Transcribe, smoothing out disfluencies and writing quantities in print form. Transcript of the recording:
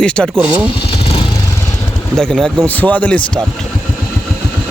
Start করব। দেখেন একদম সোয়াদেলি স্টার্ট।